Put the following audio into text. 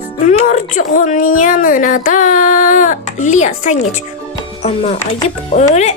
Morcuğun yanına da Lia sen geç. Ama ayıp öyle.